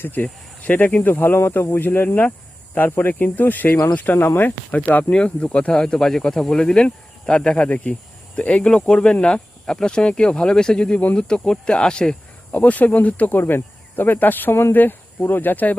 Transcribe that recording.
এসেছে, সেটা কিন্তু ভালো মতো বুঝলেন না। তারপরে কিন্তু সেই মানুষটার নামে হয়তো আপনিও দু কথা হয়তো বাজে কথা বলে দিলেন তার দেখা দেখি। তো এইগুলো করবেন না। আপনার সঙ্গে কেউ ভালোবেসে যদি বন্ধুত্ব করতে আসে, অবশ্যই বন্ধুত্ব করবেন, তবে তার সম্বন্ধে পুরো যাচাই।